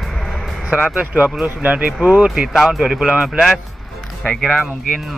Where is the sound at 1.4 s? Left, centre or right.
Right.